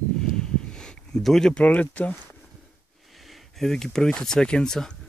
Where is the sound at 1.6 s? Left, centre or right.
Left.